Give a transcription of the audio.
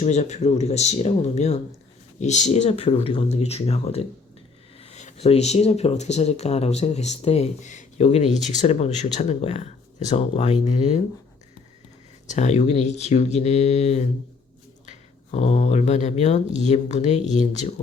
중심의 좌표를 우리가 C라고 놓으면 이 C의 좌표를 우리가 얻는 게 중요하거든. 그래서 이 C의 좌표를 어떻게 찾을까라고 생각했을 때 여기는 이 직선의 방정식을 찾는 거야. 그래서 y는, 자, 여기는 이 기울기는 얼마냐면 2n분의 2n제곱.